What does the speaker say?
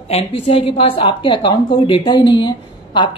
NPCI के पास आपके account का कोई डेटा ही नहीं है। आपके।